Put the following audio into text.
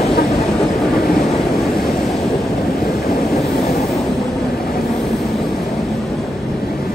(no speech)